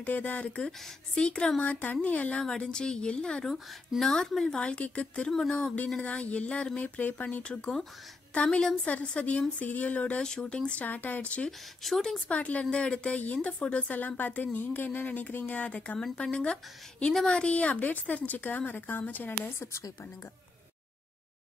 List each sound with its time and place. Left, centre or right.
0.0 s a woman's voice: left
0.6 s a woman's voice: centre
1.6 s a woman's voice: left
2.3 s a woman's voice: centre
4.6 s speech: left
5.3 s a woman's voice: centre
6.0 s a woman's voice: left